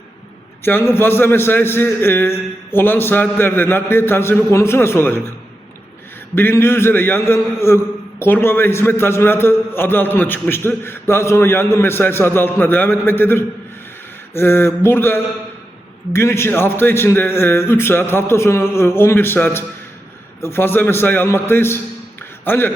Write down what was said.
Yangın fazla mesaisi olan saatlerde nakliye tanzimi konusu nasıl olacak? Bilindiği üzere yangın koruma ve hizmet tazminatı adı altında çıkmıştı. Daha sonra yangın mesaisi adı altında devam etmektedir. Burada gün için, hafta içinde 3 saat, hafta sonu 11 saat fazla mesai almaktayız. Ancak